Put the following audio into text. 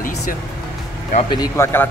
Malícia. É uma película que ela